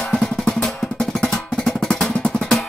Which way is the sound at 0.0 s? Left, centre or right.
Centre.